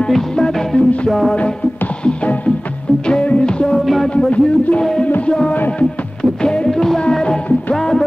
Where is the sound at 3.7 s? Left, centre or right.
Centre.